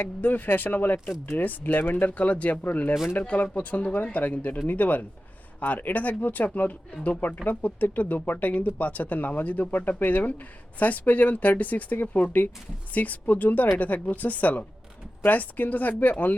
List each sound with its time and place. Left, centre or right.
0.0 s speech: left
2.0 s speech: left